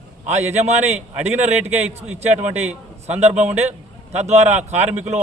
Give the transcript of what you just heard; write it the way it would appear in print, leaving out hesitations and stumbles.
ఆ యజమాని అడిగిన రేటుకే ఇచ్చేటువంటి సందర్భం ఉండే. తద్వారా కార్మికులు.